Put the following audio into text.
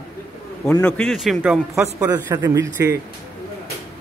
অন্য কিছু সিমটম ফসফরাসের সাথে মিলছে।